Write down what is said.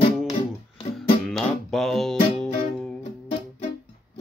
На бал.